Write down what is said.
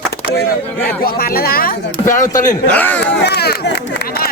పర్లేదా? పేడతాను నేను.